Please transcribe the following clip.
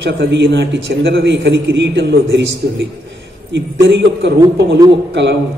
తదియ నాటి చంద్రరేఖని కిరీటంలో ధరిస్తుంది. ఇద్దరి యొక్క రూపములు ఒక్కలా ఉంటాయి.